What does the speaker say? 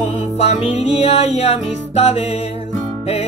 Con familia y amistades.